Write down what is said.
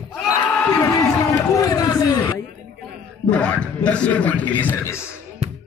पूरी तरह से। 10 पॉइंट के लिए सर्विस।